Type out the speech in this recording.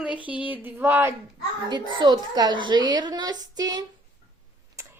2% жирності.